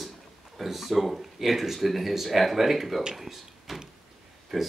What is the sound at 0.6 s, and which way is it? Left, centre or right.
Speech, centre.